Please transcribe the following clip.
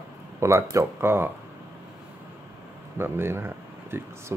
เวลาจบก็ แบบนี้นะฮะจิก